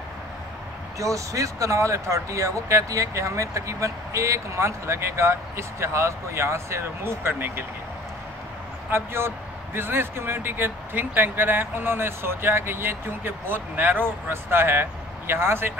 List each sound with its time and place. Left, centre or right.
0.9 s speech: right
8.9 s speech: right